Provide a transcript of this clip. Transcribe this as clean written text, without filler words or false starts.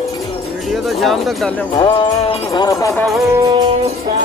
Video तो शाम तक डालेंगे।